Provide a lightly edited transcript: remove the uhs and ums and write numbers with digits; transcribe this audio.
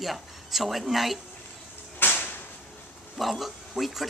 Yeah. So at night, well, look, we could.